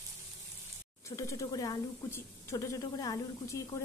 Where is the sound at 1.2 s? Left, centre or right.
Centre.